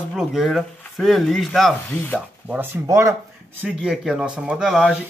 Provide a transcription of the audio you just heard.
Blogueiras feliz da vida. Bora simbora seguir aqui a nossa modelagem.